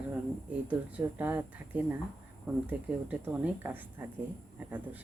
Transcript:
কারণ এই ধৈর্যটা থাকে না, ঘুম থেকে উঠে তো অনেক কাজ থাকে একাদশী।